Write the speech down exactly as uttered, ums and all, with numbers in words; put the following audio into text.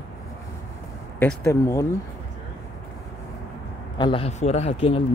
Este mall a las afueras aquí en el